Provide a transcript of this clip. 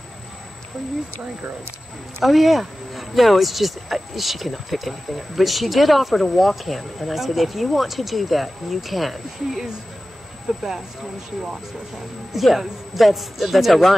Well, use my girls. Oh, yeah. No, it's just, she cannot pick anything up. But she did offer to walk him, and I said, if you want to do that, you can. He is the best when she walks with him. Yeah, that's Orion.